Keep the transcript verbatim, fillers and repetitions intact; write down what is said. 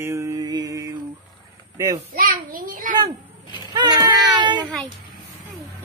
Dew. Lang, lingi lang. Lang. Hi. Hi.